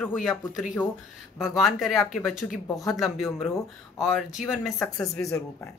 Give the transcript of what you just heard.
हो या पुत्री हो, भगवान करे आपके बच्चों की बहुत लंबी उम्र हो और जीवन में सक्सेस भी ज़रूर पाएँ।